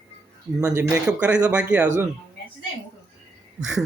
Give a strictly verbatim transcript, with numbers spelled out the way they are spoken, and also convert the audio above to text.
म्हणजे मेकअप करायचा बाकी आहे अजून. मी अशी जाईन उठून.